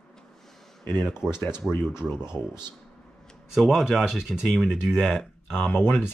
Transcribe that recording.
And then of course, that's where you'll drill the holes. So while Josh is continuing to do that, I wanted to